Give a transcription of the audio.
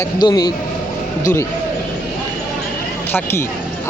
একদমই দূরে থাকি।